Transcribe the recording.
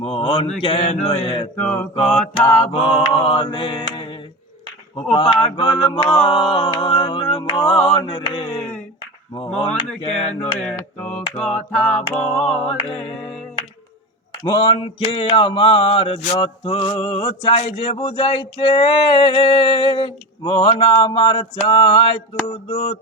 মন কেন এত কথা বলে? ও পাগল মন, মন রে, মন কেন এত কথা বলে? মনকে আমার যত চাই যে বুঝাইতে, মন আমার চাই তুদু।